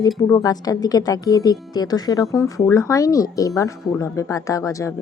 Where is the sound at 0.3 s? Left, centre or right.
Centre.